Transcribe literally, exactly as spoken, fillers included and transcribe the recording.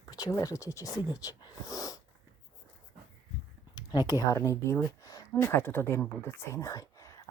Чи лежачи, чи сидячи. Який гарний білий. Ну, нехай тут один буде цей, нехай.